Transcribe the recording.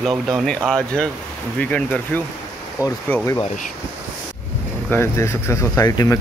Lockdown नहीं, आज है वीकेंड कर्फ्यू और उस पर हो गई बारिश। और गाइस देख सकते हैं सोसाइटी में।